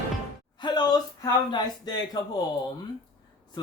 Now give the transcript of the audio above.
Hello, have a nice day ครับผม